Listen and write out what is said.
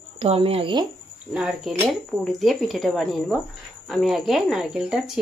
তো আমি আগে নারকেলের পুর দিয়ে পিঠেটা বানিয়ে নেব। আমি আগে নারকেলটা।